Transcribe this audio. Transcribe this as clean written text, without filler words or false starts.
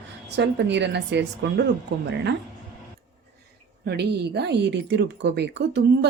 ಸ್ವಲ್ಪ ನೀರನ್ನು ಸೇರಿಸ್ಕೊಂಡು ರುಬ್ಕೊಂಬರೋಣ. ನೋಡಿ, ಈಗ ಈ ರೀತಿ ರುಬ್ಕೋಬೇಕು. ತುಂಬ.